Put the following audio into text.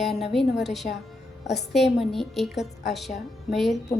नवीन वर्षा, असते मनी एकच आशा, मिळेल पुन्हा.